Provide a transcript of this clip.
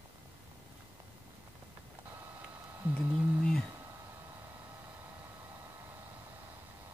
Длинные.